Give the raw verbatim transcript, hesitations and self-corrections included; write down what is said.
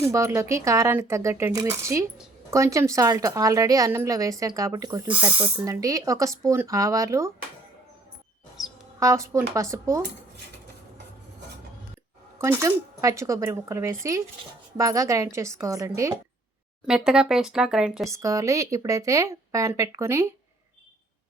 బౌల్లోకి కారానికి తగ్గట్టు ఎండుమిర్చి, కొంచెం సాల్ట్, ఆల్రెడీ అన్నంలో వేసాం కాబట్టి కొంచెం సరిపోతుందండి. ఒక స్పూన్ ఆవాలు, హాఫ్ స్పూన్ పసుపు, కొంచెం పచ్చి కొబ్బరి ముక్కలు వేసి బాగా గ్రైండ్ చేసుకోవాలండి. మెత్తగా పేస్ట్లా గ్రైండ్ చేసుకోవాలి. ఇప్పుడైతే ప్యాన్ పెట్టుకొని.